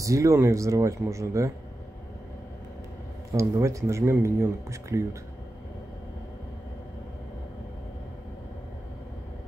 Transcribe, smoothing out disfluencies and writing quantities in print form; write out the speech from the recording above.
Зеленые взрывать можно, да? Ладно, давайте нажмем миньоны, пусть клюют.